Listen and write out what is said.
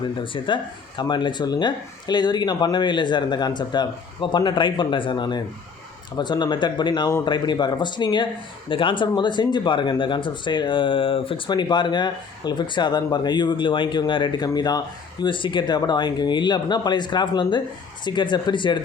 அப்படின்ற விஷயத்த கமெண்டில் சொல்லுங்கள். இல்லை இது வரைக்கும் நான் பண்ணவே இல்லை சார் இந்த கான்செப்டை, அப்போ பண்ண ட்ரை பண்ணுறேன் சார் நான். அப்போ சொன்ன மெத்தட் பண்ணி நானும் ட்ரை பண்ணி பார்க்குறேன். ஃபஸ்ட்டு நீங்கள் இந்த கான்செப்ட் முதல் செஞ்சு பாருங்கள். இந்த concept style fix பண்ணி பாருங்கள், உங்களுக்கு ஃபிக்ஸ் ஆகுதான்னு பாருங்கள். யூவிக்கில் வாங்கிக்கோங்க, ரேட்டு கம்மி தான். யூஎஸ் ஸ்டிக்கர் தேவைப்பட வாங்கிக்கோங்க. இல்லை அப்படின்னா பழைய ஸ்கிராஃப்ட்லேருந்து ஸ்டிக்கர்ஸை பிரித்து எடுத்து.